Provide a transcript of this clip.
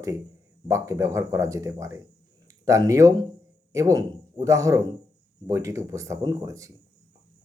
বাক্যে ব্যবহার করা যেতে পারে, তার নিয়ম এবং উদাহরণ বইটিতে উপস্থাপন করেছি।